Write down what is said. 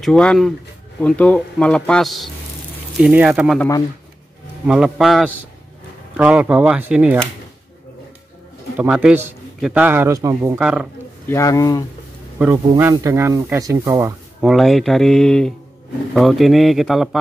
Tujuan untuk melepas ini ya teman-teman, melepas roll bawah sini ya. Otomatis kita harus membongkar yang berhubungan dengan casing bawah. Mulai dari baut ini kita lepas.